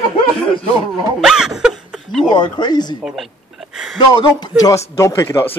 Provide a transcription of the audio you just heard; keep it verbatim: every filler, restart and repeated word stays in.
So wrong. You are crazy. Hold on. No, don't just don't pick it up.